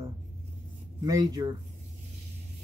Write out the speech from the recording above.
Major.